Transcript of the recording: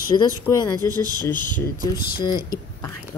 10的 square 呢就是10，10就是100。